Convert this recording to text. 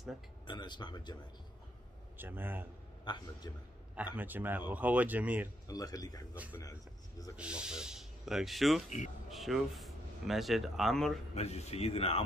اسمك؟ أنا اسمي أحمد جمال. جمال. أحمد جمال. أحمد جمال، وهو جميل. الله يخليك يا حبيبي، ربنا يعزك، جزاك الله خير. Like شوف شوف مسجد عمرو. مسجد سيدنا عمرو.